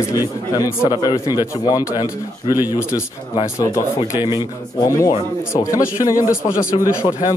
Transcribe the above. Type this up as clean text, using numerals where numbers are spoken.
Easily set up everything that you want and really use this nice little dock for gaming or more. So thank you much for tuning in. This was just a really short hands.